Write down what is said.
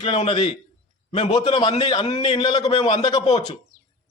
ఉన్నది. మేము పోతున్నాం, అన్ని ఇళ్లకు మేము అందకపోవచ్చు.